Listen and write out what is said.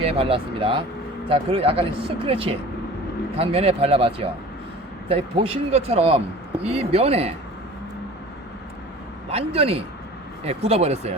발랐습니다. 자, 그리고 약간 스크래치 간 면에 발라봤죠. 자, 보신 것처럼 이 면에 완전히 굳어버렸어요.